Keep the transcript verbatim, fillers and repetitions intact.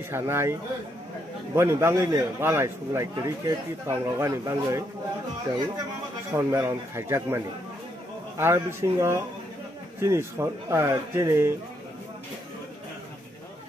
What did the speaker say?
Sanai boni bangui no walai suklai kwrwi khe tongrogani bangui chwng sonmelon khaijakmani. Ar bisingo chini chini.